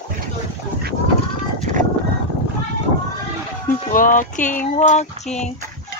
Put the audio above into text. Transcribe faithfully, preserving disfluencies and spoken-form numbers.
Walking, walking.